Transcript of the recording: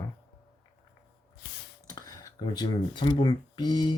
그럼 지금 선분 B,